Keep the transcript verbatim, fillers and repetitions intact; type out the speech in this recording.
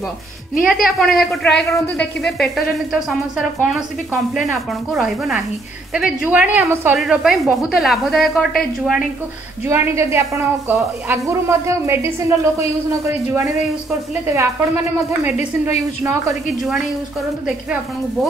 ନିହାତି ଆପଣ ଏହାକୁ ଟ୍ରାଏ କରନ୍ତୁ, ଦେଖିବେ ପେଟଜନିତ ସମସ୍ୟାର କୌଣସି ବି କମ୍ପ୍ଲେନ୍ ଆପଣଙ୍କୁ ରହିବ ନାହିଁ। ତେବେ ଜୁଆଣି ଆମ ଶରୀର ପାଇଁ ବହୁତ ଲାଭଦାୟକ ଅଟେ। ଜୁଆଣିକୁ ଜୁଆଣି ଯଦି ଆପଣ ଆଗରୁ ମଧ୍ୟ ମେଡ଼ିସିନର ଲୋକ ୟୁଜ୍ ନ କରି ଜୁଆଣିର ୟୁଜ୍ କରୁଥିଲେ, ତେବେ ଆପଣମାନେ ମଧ୍ୟ ମେଡ଼ିସିନର ୟୁଜ୍ ନ କରିକି ଜୁଆଣି ୟୁଜ୍ କରନ୍ତୁ, ଦେଖିବେ ଆପଣଙ୍କୁ ବହୁତ।